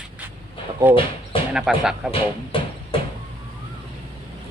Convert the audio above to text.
ตะโกนแม่น้ำป่าสักครับผม